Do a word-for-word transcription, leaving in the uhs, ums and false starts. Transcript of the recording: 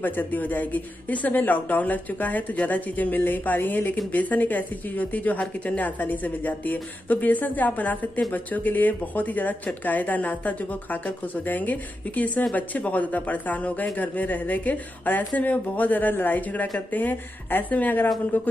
बचत भी हो जाएगी। इस समय लॉकडाउन लग चुका है तो ज्यादा चीजें मिल नहीं पा रही हैं, लेकिन बेसन एक ऐसी चीज होती है जो हर किचन में आसानी से मिल जाती है। तो बेसन से आप बना सकते हैं बच्चों के लिए बहुत ही ज्यादा चटकारेदार नाश्ता जो वो खाकर खुश हो जाएंगे, क्योंकि इस समय बच्चे बहुत ज्यादा परेशान हो गए घर में रह रह के, और ऐसे में वो बहुत ज्यादा लड़ाई झगड़ा करते हैं। ऐसे में अगर आप उनको कुछ